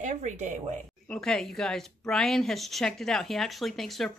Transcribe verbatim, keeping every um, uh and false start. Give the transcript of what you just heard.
Everyday way. Okay, you guys, Brian has checked it out. He actually thinks they're